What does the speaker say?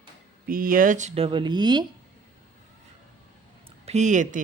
PHEE, fee येते.